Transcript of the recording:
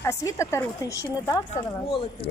Освіта Тарутинщини, да, Оксана Івановна?